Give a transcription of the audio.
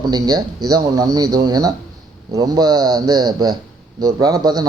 பண்ணிங்க. இதுதான் உங்களுக்கு நன்மை தரும். ஏன்னா ரொம்ப வந்து இப்போ இந்த ஒரு பிளானை பார்த்து.